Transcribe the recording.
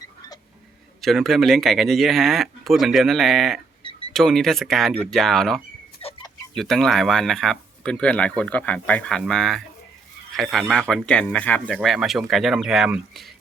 ชวนเพื่อนๆมาเลี้ยงไก่กันเยอะๆฮะ พูดเหมือนเดิมนั่นแหละ ช่วงนี้เทศกาลหยุดยาวเนาะ หยุดตั้งหลายวันนะครับ เพื่อนๆหลายคนก็ผ่านไปผ่านมา ใครผ่านมาขอนแก่นนะครับ อยากแวะมาชมไก่ย่างทอมแทม